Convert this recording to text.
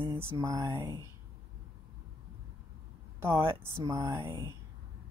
My thoughts, my